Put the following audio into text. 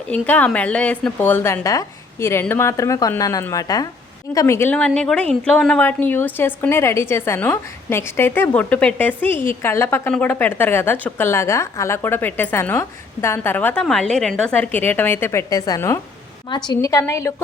ఇంకా ఆ మెడలో వేసిన పూలదండ, ఈ రెండు మాత్రమే కొన్నాను అనమాట. ఇంకా మిగిలినవన్నీ కూడా ఇంట్లో ఉన్న వాటిని యూజ్ చేసుకుని రెడీ చేశాను. నెక్స్ట్ అయితే బొట్టు పెట్టేసి ఈ కళ్ళ పక్కన కూడా పెడతారు కదా చుక్కల్లాగా, అలా కూడా పెట్టేశాను. దాని తర్వాత మళ్ళీ రెండోసారి కిరీటం అయితే పెట్టేశాను. మా చిన్ని కన్నయ్య లుక్.